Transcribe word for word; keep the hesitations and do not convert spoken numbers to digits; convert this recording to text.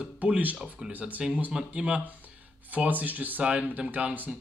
Bullish aufgelöst hat. Deswegen muss man immer vorsichtig sein mit dem Ganzen.